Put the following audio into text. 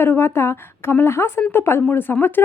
తరువాత కమల్ హాసన్తో 13 సంవత్సరాలు.